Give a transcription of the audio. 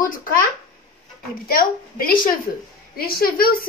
ودوكا نبداو ب les cheveux. Les cheveux.